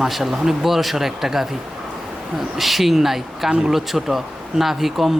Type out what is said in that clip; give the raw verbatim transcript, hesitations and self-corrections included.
মাশাআল্লাহ, অনেক বড় সড়ো একটা গাভী, শিং নাই, কানগুলো ছোট, নাভি কম।